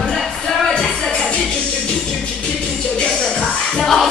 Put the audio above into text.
Sarah Jessica, Jessica.